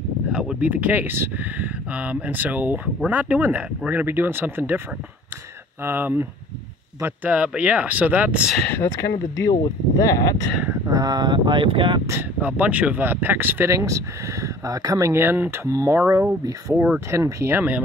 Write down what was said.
That would be the case. And so we're not doing that. We're going to be doing something different. But yeah, so that's kind of the deal with that. I've got a bunch of PEX fittings coming in tomorrow before 10 p.m.